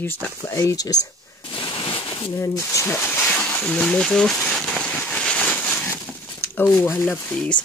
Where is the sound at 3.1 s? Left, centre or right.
Centre.